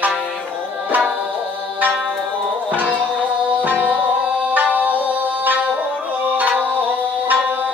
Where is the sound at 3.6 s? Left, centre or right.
Right.